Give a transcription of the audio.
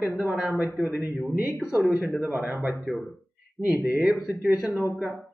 എന്ത് പറയാൻ പറ്റുമോ? ഇതിന് യുണീക്ക് സൊല്യൂഷൻ ഉണ്ടെന്ന് പറയാൻ പറ്റുള്ളൂ. ഇനി ഇതേ സിറ്റുവേഷൻ നോക്കുക.